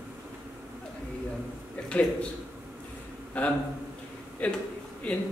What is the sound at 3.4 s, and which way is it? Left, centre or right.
A man's voice, centre.